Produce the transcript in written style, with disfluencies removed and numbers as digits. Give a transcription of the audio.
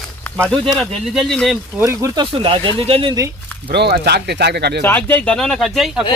మధు జర జల్ది జల్ది, నేను పోరికి గుర్తొస్తుందా? జల్ది జల్దింది. బ్రో చాక్తే చాక్తే కట్ చేద్దాం. చాక్ చేయి, దనాన కట్ చేయి.